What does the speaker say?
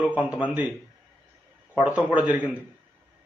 కొంతమంది కొడతం కూడా జరిగింది.